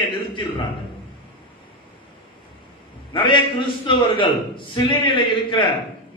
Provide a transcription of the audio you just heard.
நிறுத்திடுறாங்க. நிறைய கிறிஸ்தவர்கள் சிலுவையில இருக்கிற.